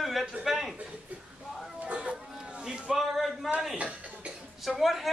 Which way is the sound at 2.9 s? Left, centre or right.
Centre.